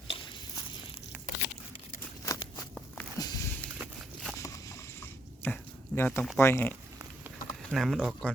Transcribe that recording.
เดี๋ยวต้องปล่อยให้ น้ำมันออกก่อน